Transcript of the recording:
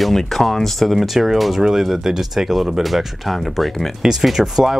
The only cons to the material is really that they just take a little bit of extra time to break them in. These feature fly